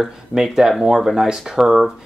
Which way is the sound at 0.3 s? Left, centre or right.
Centre.